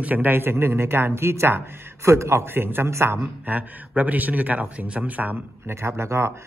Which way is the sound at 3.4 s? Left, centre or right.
Right.